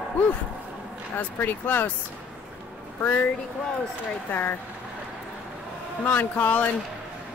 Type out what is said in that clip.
Whew, that was pretty close. Pretty close right there. Come on, Colin.